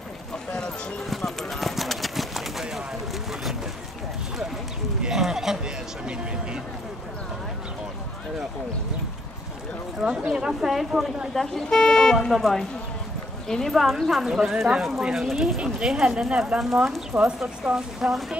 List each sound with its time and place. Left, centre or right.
0.5 s music: centre
1.1 s clip-clop: centre
5.0 s a sound: centre
9.9 s speech: centre
11.3 s speech: centre
17.1 s speech: right
17.6 s speech: centre